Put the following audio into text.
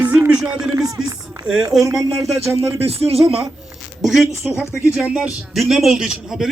Bizim mücadelemiz, biz ormanlarda canları besliyoruz ama bugün sokaktaki canlar gündem olduğu için haberi.